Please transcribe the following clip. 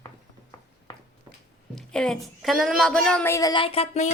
Evet, kanalıma abone olmayı ve like atmayı.